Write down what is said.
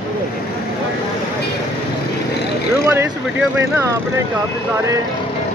Viewer, इस video में ना आपने काफ़ी सारे।